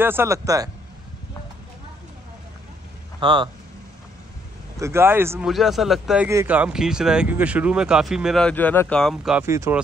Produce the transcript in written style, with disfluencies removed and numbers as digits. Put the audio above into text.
ऐसा लगता है। हाँ तो गाइस मुझे ऐसा लगता है कि ये काम खींच रहा है, क्योंकि शुरू में काफ़ी मेरा जो है ना काम काफ़ी थोड़ा।